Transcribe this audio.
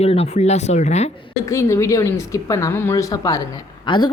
நான் ஃபுல்லாக சொல்கிறேன். அதுக்கு இந்த வீடியோவை நீங்கள் ஸ்கிப் பண்ணாமல் முழுசாக பாருங்கள். அதுக்கு.